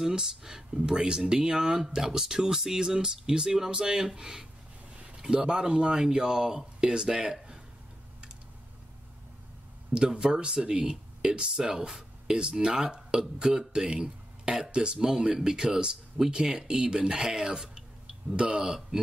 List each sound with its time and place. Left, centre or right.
0.0 s speech: centre
0.7 s speech: right
4.9 s a sound: right
5.2 s speech: right
10.0 s speech: centre